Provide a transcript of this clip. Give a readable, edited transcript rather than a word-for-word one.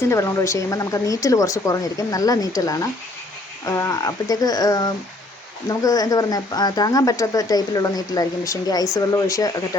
വെള്ളം കൂടെ ഒഴിച്ച് കഴിയുമ്പോൾ നമുക്ക് ആ നീറ്റൽ കുറച്ച് കുറഞ്ഞിരിക്കും. നല്ല നീറ്റലാണ്. അപ്പോഴത്തേക്ക് നമുക്ക് എന്താ പറയുന്നത്, താങ്ങാൻ പറ്റാത്ത ടൈപ്പിലുള്ള നീറ്റലായിരിക്കും. പക്ഷേങ്കിൽ ഐസ് വെള്ളം ഒഴിച്ച്.